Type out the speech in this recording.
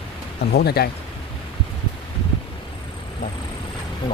Thành phố Nha Trang. Đây.